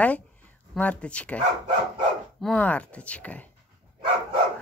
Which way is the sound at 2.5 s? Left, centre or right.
Left.